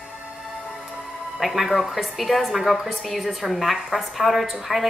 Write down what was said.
Like my girl Krispy does. My girl Krispy uses her MAC pressed powder to highlight.